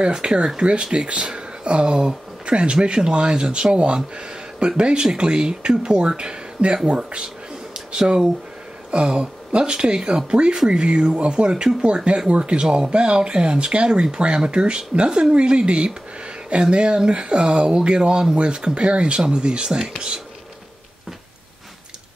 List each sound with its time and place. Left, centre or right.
0.0 s speech: right
7.7 s a sound: centre
9.0 s speech: right